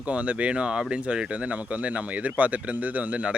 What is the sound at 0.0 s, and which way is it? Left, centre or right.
Speech, right.